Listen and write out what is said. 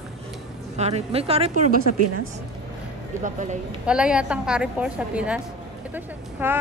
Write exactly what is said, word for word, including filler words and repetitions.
Carrefour. May Carrefour ba sa Pinas? Iba pala yun. Wala yatang Carrefour sa Pinas. Ito siya.